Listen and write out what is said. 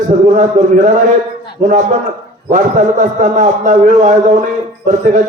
सद्गुरुनाथ करून घेणार आहेत. म्हणून आपण वाट चालत असताना आपला वेळ वाया जाऊ नये. प्रत्येकाच्या.